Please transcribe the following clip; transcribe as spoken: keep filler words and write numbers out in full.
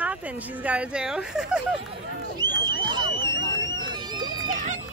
Hopping she's got to do.